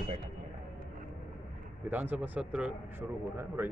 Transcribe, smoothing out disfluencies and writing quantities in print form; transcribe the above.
बैठक में। विधानसभा सत्र शुरू हो रहा है और।